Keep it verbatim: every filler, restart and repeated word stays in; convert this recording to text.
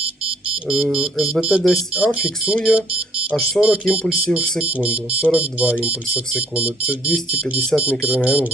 S B T десять А фіксує аж сорок імпульсів в секунду, сорок два імпульси в секунду, це двісті п'ятдесят мікрорентген.